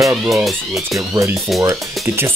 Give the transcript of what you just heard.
Cameras, let's get ready for it. Get your